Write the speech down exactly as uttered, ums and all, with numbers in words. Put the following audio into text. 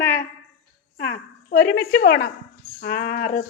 ആ, ഒരുമിച്ച് പോണം. ആറ്.